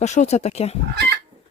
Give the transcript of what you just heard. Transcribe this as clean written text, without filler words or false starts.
А що це таке?